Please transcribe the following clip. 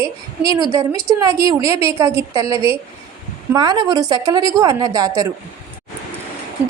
ನೀನು ಧರ್ಮಿಷ್ಠನಾಗಿ ಉಳಿಯಬೇಕಾಗಿತ್ತಲ್ಲವೆ? ಮಾನವರು ಸಕಲರಿಗೂ ಅನ್ನದಾತರು.